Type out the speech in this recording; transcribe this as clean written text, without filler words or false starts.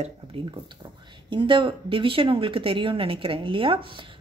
அப்படின்னு கொடுத்துக்கிறோம். இந்த டிவிஷன் உங்களுக்கு தெரியும்னு நினைக்கிறேன் இல்லையா?